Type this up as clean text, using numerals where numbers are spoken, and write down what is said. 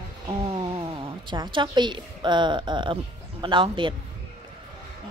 អូចាចុះពីម្ដងទៀត។